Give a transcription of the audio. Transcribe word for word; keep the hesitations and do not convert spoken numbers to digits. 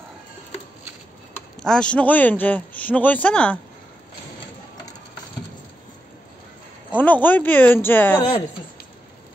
Aa, şunu koy önce. Şunu koysana. Onu koy bir önce. Dur hele sus.